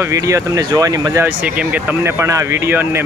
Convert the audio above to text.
Video તમને જોવાની મજા આવશે, કેમ કે તમને પણ આ વિડીયોને.